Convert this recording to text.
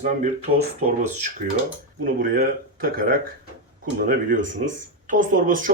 Bir toz torbası çıkıyor. Bunu buraya takarak kullanabiliyorsunuz. Toz torbası çok